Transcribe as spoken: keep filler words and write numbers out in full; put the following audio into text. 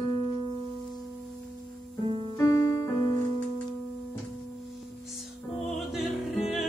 So.